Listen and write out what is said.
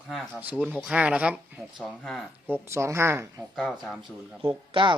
5ครับ 065 นะครับ 625 625 6930ครับ 69